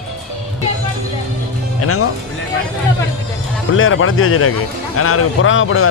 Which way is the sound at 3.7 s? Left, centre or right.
Left.